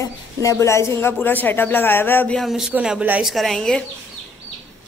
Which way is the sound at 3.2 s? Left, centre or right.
Centre.